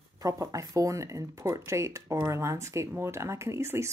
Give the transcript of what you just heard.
Prop up my phone in portrait or landscape mode, and I can easily